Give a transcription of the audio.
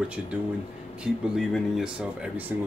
What you're doing. Keep believing in yourself every single